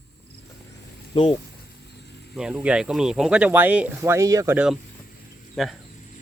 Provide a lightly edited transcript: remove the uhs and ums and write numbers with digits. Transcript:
ลูก เนี่ยลูกใหญ่ก็มี ผมก็จะไว้เยอะกว่าเดิม นะ